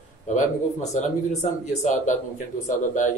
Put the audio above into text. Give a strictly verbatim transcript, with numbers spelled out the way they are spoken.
و بعد می‌گفت مثلا می‌دونستم یه ساعت بعد ممکن دو ساعت بعد.